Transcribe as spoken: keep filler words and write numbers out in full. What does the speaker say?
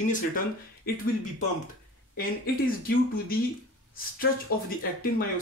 Venous return, it will be pumped, and it is due to the stretch of the actin myosin.